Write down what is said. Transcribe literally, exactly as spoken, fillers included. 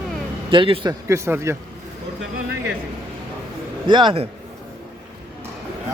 Gel göster. Göster hadi gel. Portakal ne gelsin? Yani.